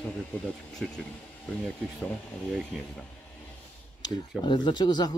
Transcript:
Sobie podać przyczyn. Pewnie jakieś są, ale ja ich nie znam. Ale dlaczego Zachód